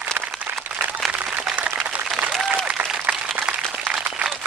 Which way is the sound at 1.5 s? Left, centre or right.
Right.